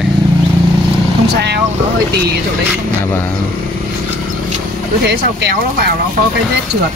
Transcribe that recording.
Không sao, nó hơi tì cái chỗ đấy. À vâng. Cứ thế sau kéo nó vào nó có cái vết trượt.